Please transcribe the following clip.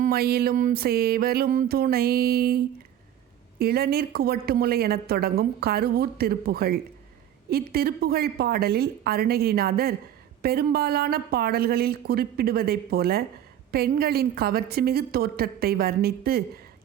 மயிலும் சேவலும் துணை. இளநீர் குவட்டுமுலை எனத் தொடங்கும் கருவூர் திருப்புகழ். இத்திருப்புகழ் பாடலில் அருணகிரிநாதர் பெரும்பாலான பாடல்களில் குறிப்பிடுவதைப் போல பெண்களின் கவர்ச்சிமிகு தோற்றத்தை வர்ணித்து.